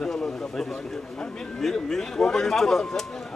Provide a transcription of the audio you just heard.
మీకు కోపగిస్తున్నా.